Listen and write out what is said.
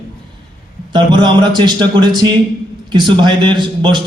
তারপরে আমরা চেষ্টা করেছি কিছু ভাইদের।